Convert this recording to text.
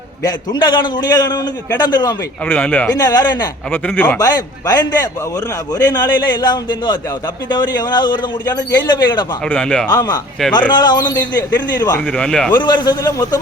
துண்டை காணும் துணியை காணும்னு கிடந்துருவான் போய். அப்படிதான் இல்லையா? பின்ன வேற என்ன? அப்ப திருந்திடுவான். பயந்தே ஒரே நாளையில எல்லாம் திருந்துவான். தப்பி தவறி எவனாவது ஒருத்தன் குடிச்சாலும் ஜெயில போய் கிடப்பான். அப்படிதான் இல்லையா? ஆமா. சரி. மறுநாள் அவனும் திருந்திடுவான். திருந்திடுவான் இல்லையா? ஒரு வருஷத்துல மொத்தம்.